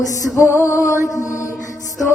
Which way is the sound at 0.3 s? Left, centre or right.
Left.